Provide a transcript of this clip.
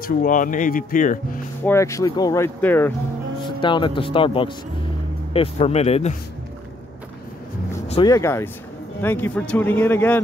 To Navy Pier, or actually go right there, sit down at the Starbucks if permitted. So yeah, guys, thank you for tuning in again.